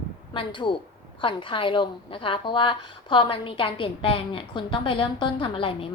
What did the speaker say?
มันถูกผ่อนคลายลงนะคะ เพราะว่าพอมันมีการเปลี่ยนแปลงเนี่ยคุณต้องไปเริ่มต้นทำอะไรใหม่